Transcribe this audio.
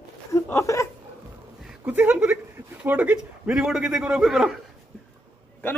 अबे कुत्ते हमको देख, फोटो खींच, मेरी फोटो खींच, एक बार।